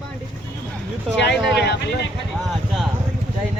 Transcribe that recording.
Channel आहे आपलं. हा, चायनल.